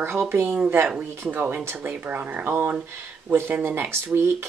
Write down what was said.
We're hoping that we can go into labor on our own within the next week.